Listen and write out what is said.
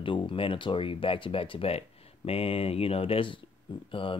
Do mandatory back to back to back. Man, you know, that's